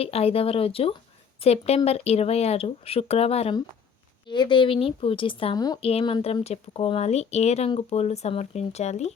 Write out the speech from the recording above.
ఐదవ రోజు సెప్టెంబర్ 26 శుక్రవారం ఏ దేవిని పూజిస్తాము, ఏ మంత్రం చెప్పుకోవాలి, ఏ రంగు పూలు సమర్పించాలి?